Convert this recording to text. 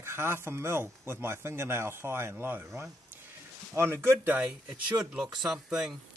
Half a mil with my fingernail high and low, right? On a good day, it should look something.